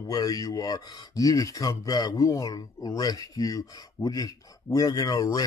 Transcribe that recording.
Where you are. You just come back. We won't arrest you. We're going to arrest.